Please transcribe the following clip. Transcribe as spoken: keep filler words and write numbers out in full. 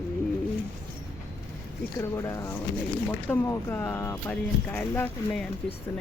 ఇక్కడ కూడా ఉన్నాయి. మొత్తం ఒక పదిహేను కాయల దాకా ఉన్నాయి అనిపిస్తున్నాయి.